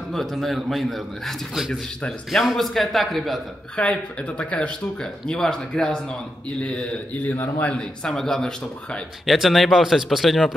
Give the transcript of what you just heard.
Ну, это, наверное, мои, наверное, тиктоки засчитались. Я могу сказать так, ребята, хайп — это такая штука, неважно, грязный он или нормальный, самое главное, чтобы хайп. Я тебя наебал, кстати, последний вопрос.